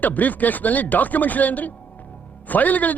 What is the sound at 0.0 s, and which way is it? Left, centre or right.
Speech, left.